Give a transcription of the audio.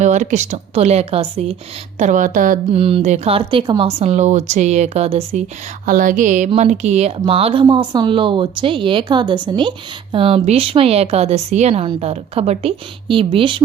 వారికి ఇష్టం. తొలి ఏకాదశి, తర్వాత కార్తీక మాసంలో వచ్చే ఏకాదశి, అలాగే మనకి మాఘమాసంలో వచ్చే ఏకాదశిని భీష్మ ఏకాదశి అని అంటారు. కాబట్టి ఈ భీష్మ